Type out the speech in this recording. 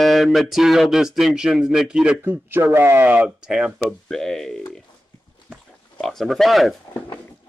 Material Distinctions, Nikita Kucherov, Tampa Bay. Box number 5.